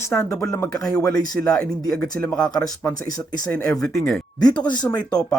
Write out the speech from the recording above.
Understandable na magkakahiwalay sila and hindi agad sila makaka-respond sa isa't isa and everything eh. Dito kasi sa may Topak,